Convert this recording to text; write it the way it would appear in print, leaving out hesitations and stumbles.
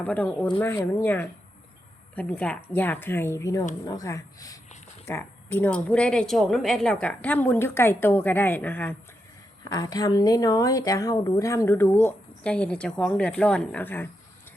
บ่ต้องโอนมาให้มันยาก เพิ่นก็อยากให้พี่น้องเนาะค่ะ กะพี่น้องผู้ใดได้โชคนำแอดแล้วก็ทำบุญอยู่ไกลโตก็ได้นะคะ ทำน้อยๆแต่เฮาดูทำดูๆจะเห็นให้เจ้าของเดือดร้อนนะคะ